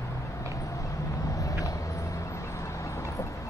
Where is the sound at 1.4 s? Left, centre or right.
Left.